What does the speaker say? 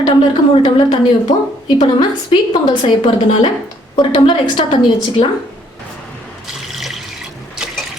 டம்ளருக்கு 3 டம்ளர் தண்ணி வைப்போம். இப்போ நம்ம ஸ்வீட் பொங்கல் செய்ய போகிறதுனால ஒரு டம்ளர் எக்ஸ்ட்ரா தண்ணி வச்சுக்கலாம்.